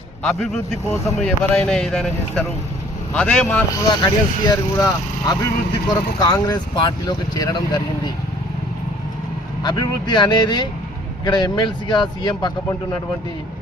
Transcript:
అభివృద్ధి కోసం ఎవరైనా ఏదైనా చేస్తారు. అదే మార్పుగా కడియం శ్రీహరి కూడా అభివృద్ధి కొరకు కాంగ్రెస్ పార్టీలోకి చేరడం జరిగింది. అభివృద్ధి అనేది ఇక్కడ ఎమ్మెల్సీగా సీఎం పక్కపంటున్నటువంటి